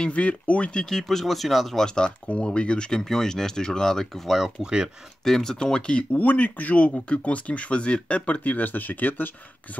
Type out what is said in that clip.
Ver 8 equipas relacionadas, lá está, com a Liga dos Campeões nesta jornada que vai ocorrer. Temos então aqui o único jogo que conseguimos fazer a partir destas chaquetas, que